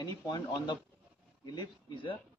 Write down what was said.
Any point on the ellipse is a